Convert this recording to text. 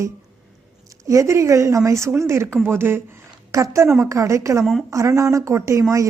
எதிரிகள் நம்மை சூழ்ந்து இருக்கும்போது கர்த்தர் நமக்கு அடைக்கலமும் அரணான கோட்டையுமாய்.